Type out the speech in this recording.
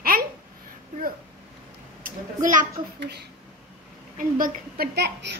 And गुलाब का fool and पत्ता।